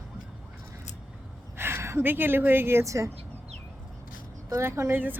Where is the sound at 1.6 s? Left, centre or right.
Right.